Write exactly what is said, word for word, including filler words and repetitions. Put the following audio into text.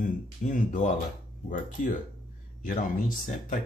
Em, em dólar, aqui, ó, geralmente sempre tá.